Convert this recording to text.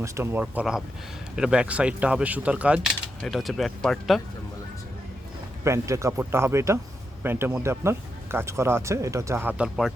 Stone work করা হবে। এটা ব্যাক সাইডটা হবে সুতার কাজ। এটা হচ্ছে ব্যাক পার্টটা। প্যান্টের কাপড়টা হবে এটা, প্যান্টের মধ্যে আপনার কাজ করা আছে। এটা হচ্ছে হাতার পার্ট।